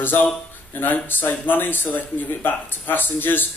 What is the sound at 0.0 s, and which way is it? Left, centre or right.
Speech, left.